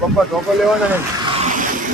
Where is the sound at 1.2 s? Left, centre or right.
Centre.